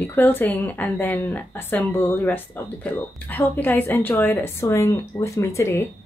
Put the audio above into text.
Quilting and then assemble the rest of the pillow. I hope you guys enjoyed sewing with me today.